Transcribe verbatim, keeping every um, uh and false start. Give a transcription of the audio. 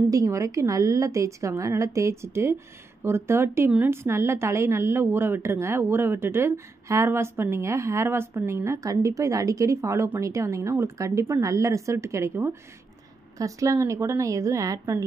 Ending வரைக்கும் நல்லா தேய்ச்சிக்கோங்க. நல்லா தேய்ச்சிட்டு ஒரு தேர்ட்டி மினிட்ஸ் நல்லா தலையை நல்லா ஊற விட்டுருங்க. ஊற விட்டுட்டு ஹேர் வாஷ் பண்ணுங்க. ஹேர் வாஷ் பண்ணிங்கன்னா கண்டிப்பாக இதை அடிக்கடி ஃபாலோ பண்ணிகிட்டே வந்தீங்கன்னா உங்களுக்கு கண்டிப்பாக நல்ல ரிசல்ட் கிடைக்கும். கரிசலாங்கண்ணி கூட நான் எதுவும் ஆட் பண்ணல.